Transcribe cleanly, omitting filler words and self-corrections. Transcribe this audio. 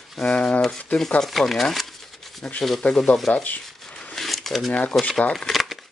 W tym kartonie, jak się do tego dobrać, pewnie jakoś tak.